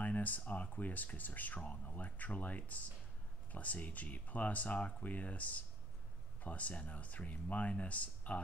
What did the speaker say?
Minus aqueous, because they're strong electrolytes, plus Ag plus aqueous, plus NO3 minus.